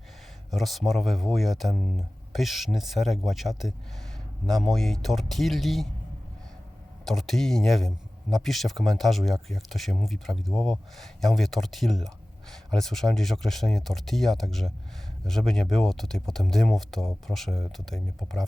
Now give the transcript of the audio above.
Rozsmarowywuję ten pyszny serek łaciaty na mojej tortilli. Tortilli, nie wiem. Napiszcie w komentarzu, jak to się mówi prawidłowo. Ja mówię tortilla, ale słyszałem gdzieś określenie tortilla, także żeby nie było tutaj potem dymów, to proszę tutaj mnie poprawcie.